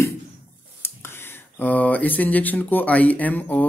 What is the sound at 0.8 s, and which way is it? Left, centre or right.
Whispering, left.